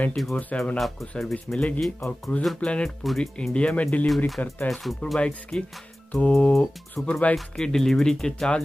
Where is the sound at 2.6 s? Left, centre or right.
Centre.